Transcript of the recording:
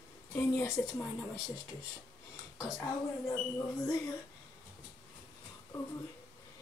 And yes, it's mine, not my sister's. Because I wanted that one over there. Over.